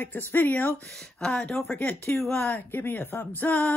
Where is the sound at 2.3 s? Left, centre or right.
Left.